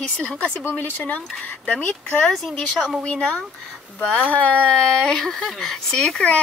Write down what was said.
Lang kasi bumili siya ng damit kasi hindi siya umuwi ng bahay. Secret!